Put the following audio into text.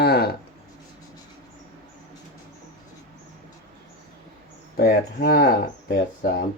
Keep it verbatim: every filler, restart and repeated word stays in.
แปดห้าแปดสาม